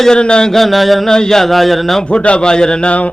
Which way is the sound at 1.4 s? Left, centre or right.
Centre.